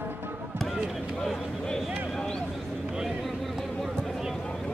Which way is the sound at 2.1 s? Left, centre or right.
Centre.